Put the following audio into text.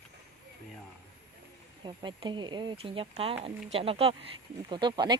Xyov pais twg tsis nco qab, tsam no koj, kuv tuaj pom neb.